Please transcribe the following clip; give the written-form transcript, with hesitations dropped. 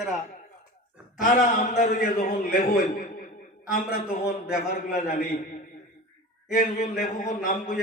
তারা আমরা রইয়া যখন লেখইন, আমরা তখন ব্যাপারগুলা জানি। একজন লেখকর নাম কইয়া।